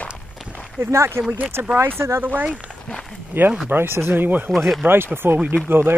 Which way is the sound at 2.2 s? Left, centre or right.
Right.